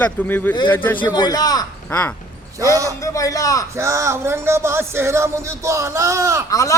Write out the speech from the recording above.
तुम्ही त्याच्याशी बोला. हा. ए नंदीबाईला. त्या औरंगाबाद शहरामध्ये तो आला. आला.